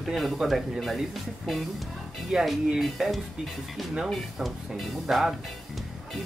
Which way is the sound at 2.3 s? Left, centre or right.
Centre.